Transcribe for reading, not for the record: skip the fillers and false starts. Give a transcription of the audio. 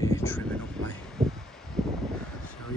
Trimming up, mate. So.